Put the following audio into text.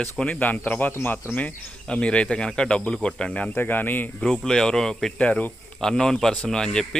చేసుకొని దాని తర్వాత మాత్రమే మీరైతే కనుక డబ్బులు కొట్టండి. అంతేగాని గ్రూప్లో ఎవరో పెట్టారు అన్నోన్ పర్సన్ అని చెప్పి.